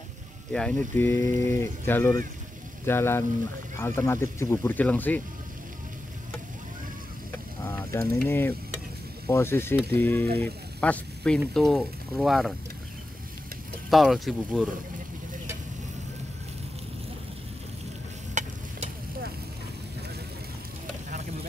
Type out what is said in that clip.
Ya, ini di jalur jalan alternatif Cibubur Cileungsi. Nah, dan ini posisi di pas pintu keluar tol Cibubur.